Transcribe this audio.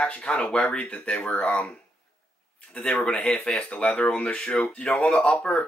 Actually kind of worried that they were going to half-ass the leather on this shoe. You know, on the upper,